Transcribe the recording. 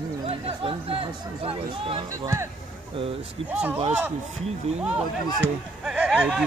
Fremdenhass und sowas da, aber es gibt zum Beispiel viel weniger diese